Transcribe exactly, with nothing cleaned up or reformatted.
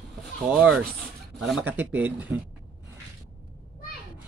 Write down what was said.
Of course, para makatipid.